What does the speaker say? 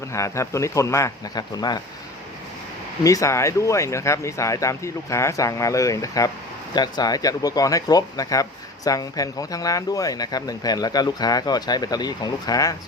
ปัญหาครับตัวนี้ทนมากนะครับ ทนมาก มีสายด้วยนะครับ มีสายตามที่ลูกค้าสั่งมาเลยนะครับ จัดสายจัดอุปกรณ์ให้ครบนะครับ สั่งแผ่นของทางร้านด้วยนะครับหนึ่งแผ่นแล้วก็ลูกค้าก็ใช้แบตเตอรี่ของลูกค้า